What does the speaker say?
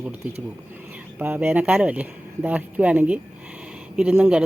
കൊടുത്തേച്ച് പോകും. അപ്പോൾ വേനൽക്കാലമല്ലേ, ദാഹിക്കുവാണെങ്കിൽ ഇരുന്നും.